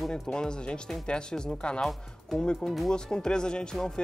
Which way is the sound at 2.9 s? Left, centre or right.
Centre.